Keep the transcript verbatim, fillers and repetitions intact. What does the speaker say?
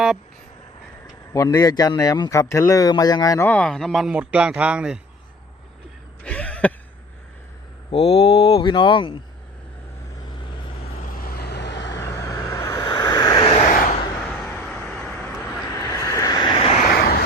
บ วันนี้อาจารย์แหนมขับเทรลเลอร์มายังไงเนาะน้ำมันหมดกลางทางนี่ โอ้พี่น้อง